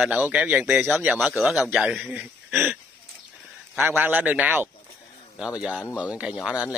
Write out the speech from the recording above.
Nào có kéo giang tia sớm giờ mở cửa không trời. Phan Phan lên đường nào. Đó bây giờ anh mượn cái cây nhỏ đó anh.